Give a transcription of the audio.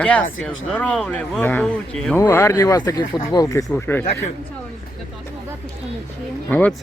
Щастя, здоров'я, благополуччя. Ну, гарні у вас такі футболки, слушай. Дякую. Молодці.